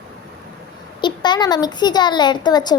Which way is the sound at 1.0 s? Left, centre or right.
Centre.